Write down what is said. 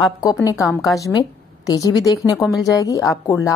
आपको अपने कामकाज में तेजी भी देखने को मिल जाएगी, आपको लाभ।